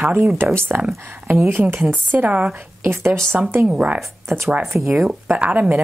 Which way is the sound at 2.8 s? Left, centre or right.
Right.